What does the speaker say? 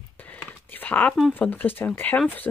Die Farben von Christian Kempf sind